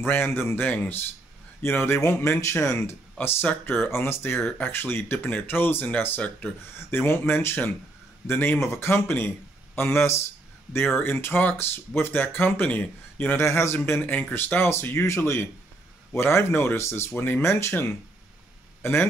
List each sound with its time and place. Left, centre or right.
0.0 s speech: left
0.6 s speech: left
1.6 s speech: left
3.2 s speech: left
8.7 s speech: left
13.4 s speech: left
13.8 s speech: left
18.8 s a man's voice: left